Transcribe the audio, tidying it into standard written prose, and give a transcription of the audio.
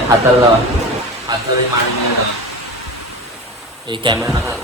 हाताला लावा, हाताला, मांडीला लावा. हे कॅमेरा नका.